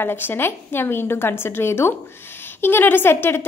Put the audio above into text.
കളക്ഷനെ ഞാൻ വീണ്ടും കൺസിഡർ ചെയ്തു. ഇങ്ങനൊരു സെറ്റ് എടുത്ത്.